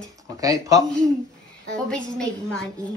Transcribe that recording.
Okay, pop. Well, this is maybe mine.